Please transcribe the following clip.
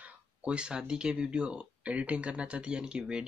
कोई शादी के वीडियो एडिटिंग करना चाहते हैं यानी कि वेडिंग।